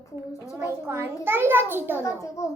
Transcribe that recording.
엄마 이거 안 떨어지잖아. 해가지고.